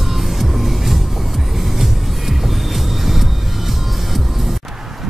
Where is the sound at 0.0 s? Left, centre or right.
Centre.